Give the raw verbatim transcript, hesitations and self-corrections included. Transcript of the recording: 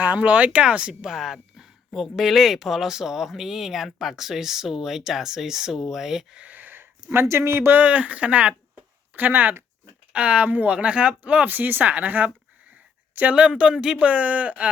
สามร้อยเก้าสิบ บาท หมวกเบเล่พอลสนี่งานปักสวยๆจ้ะสวยๆ มันจะมีเบอร์ขนาด ขนาด อ่าหมวกนะครับ รอบศีรษะนะครับ จะเริ่มต้นที่เบอร์